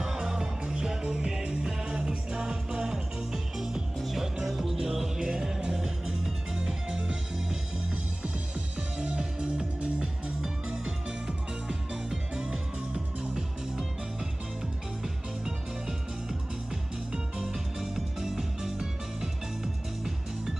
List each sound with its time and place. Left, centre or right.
0.0 s music: centre
4.2 s music: centre
9.0 s music: right
9.8 s music: right
11.9 s music: centre
17.1 s music: centre